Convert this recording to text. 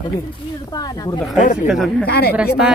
Oke. Ukur dah. Berastagi.